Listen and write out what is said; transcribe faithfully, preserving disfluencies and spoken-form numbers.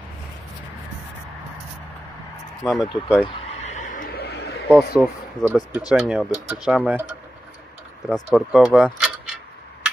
Mamy tutaj posuw, zabezpieczenie odbezpieczamy, transportowe.